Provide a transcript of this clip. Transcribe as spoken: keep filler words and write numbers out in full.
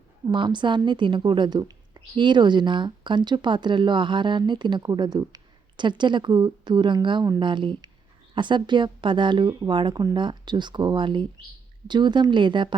మాంసాన్ని తినకూడదు. ఈ రోజున కంచు పాత్రల్లో ఆహారాన్ని తినకూడదు. చర్చలకు దూరంగా ఉండాలి. అసభ్య పదాలు వాడకుండా చూసుకోవాలి. జూదం లేదా.